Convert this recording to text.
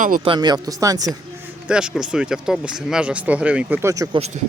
Там є автостанція. Теж курсують автобуси, в межах 100 гривень квиточок коштує.